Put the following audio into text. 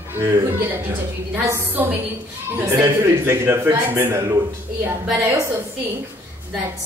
Could get addicted to it. It has so many, And I feel it like it affects men a lot. Yeah, but I also think that.